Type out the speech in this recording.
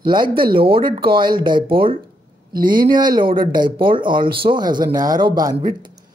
Like the loaded coil dipole, linear loaded dipole also has a narrow bandwidth.